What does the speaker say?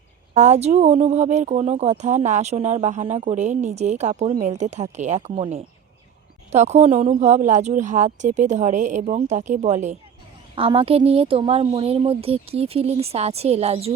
লাজু অনুভবের কোনো কথা না শোনার বাহানা করে নিজেই কাপড় মেলতে থাকে এক মনে। তখন অনুভব লাজুর হাত চেপে ধরে এবং তাকে বলে, আমাকে নিয়ে তোমার মনের মধ্যে কী ফিলিংস আছে লাজু?